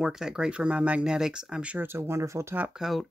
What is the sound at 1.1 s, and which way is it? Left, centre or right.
Speech, centre.